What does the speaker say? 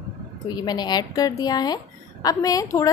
तो ये मैंने ऐड कर दिया है। अब मैं थोड़ा